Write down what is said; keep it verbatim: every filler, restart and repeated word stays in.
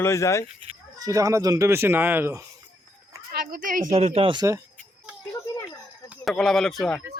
লৈ যায়। চিৰিয়াখানাত জন্তু বেছি নাই আৰু। আগতে। এটা দুটা আছে। কলা ভালুক চোৱা।